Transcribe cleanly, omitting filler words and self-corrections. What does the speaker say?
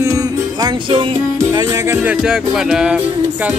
Langsung tanyakan saja kepada Kang.